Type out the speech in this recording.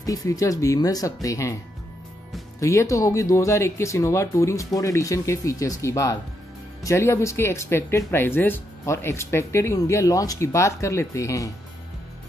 Features भी मिल सकते हैं। तो ये तो होगी 2021 Innova touring sport addition के फीचर्स की बात। चलिए अब इसके एक्सपेक्टेड प्राइजेस और expected India launch की बात कर लेते हैं।